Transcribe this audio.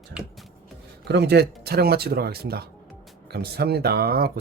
자, 그럼 이제 촬영 마치도록 하겠습니다. 감사합니다.